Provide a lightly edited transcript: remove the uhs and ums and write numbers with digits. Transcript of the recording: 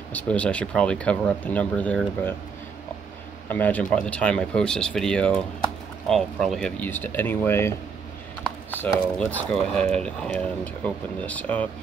I suppose I should probably cover up the number there, but I imagine by the time I post this video, I'll probably have used it anyway. So let's go ahead and open this up.